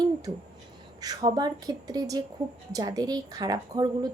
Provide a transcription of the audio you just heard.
কিন্তু সবার ক্ষেত্রে যে খুব যাদের এই খারাপ ঘরগুলো।